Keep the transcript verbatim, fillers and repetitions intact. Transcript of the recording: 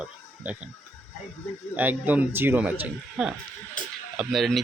দেখেন, একদম zero matching. হ্যাঁ, আপনার।